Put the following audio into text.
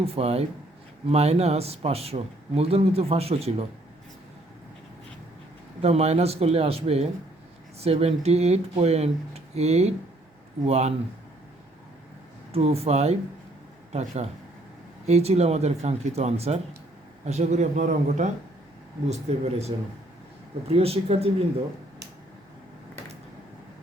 5 minus 500, মূলধন কিন্তু 500 ছিল, এটা মাইনাস করলে আসবে 78.8125 টাকা। এই ছিল আমাদের কাঙ্ক্ষিত আনসার। আশা করি আপনারা অঙ্কটা বুঝতে পেরেছেন। তো প্রিয় শিক্ষার্থীবৃন্দ।